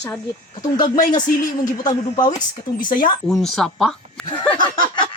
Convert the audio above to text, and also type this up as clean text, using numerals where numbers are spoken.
Syagit. Katong gagmay nga sili imong gibutang, Dudong Pawiks, katong Bisaya. Unsa pa?